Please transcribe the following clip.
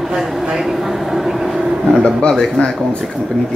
हाँ, डब्बा देखना है कौन सी कंपनी की।